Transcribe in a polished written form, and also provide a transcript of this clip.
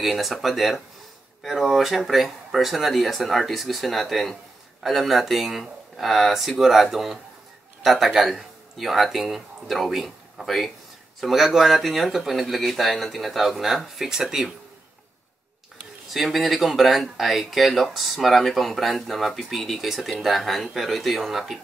Na sa pader. Pero, syempre, personally, as an artist, gusto natin, alam nating siguradong tatagal yung ating drawing. Okay? So, magagawa natin yon kapag naglagay tayo ng tinatawag na fixative. So, yung binili kong brand ay Kellogg's. Marami pang brand na mapipili kayo sa tindahan. Pero ito yung nakita.